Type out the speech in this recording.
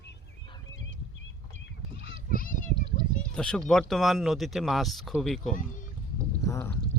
দর্শক, বর্তমান নদীতে মাছ খুবই কম। হ্যাঁ।